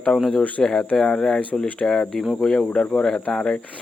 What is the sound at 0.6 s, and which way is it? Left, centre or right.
Speech, centre.